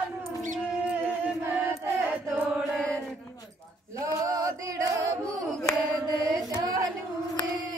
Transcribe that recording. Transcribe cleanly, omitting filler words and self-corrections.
मैं ते तोड़े लोदिड़ो भूखे दे चालूंगी।